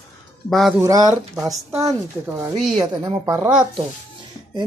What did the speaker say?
Va a durar bastante todavía, tenemos para rato.